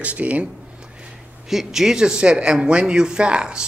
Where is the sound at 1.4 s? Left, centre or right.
Centre.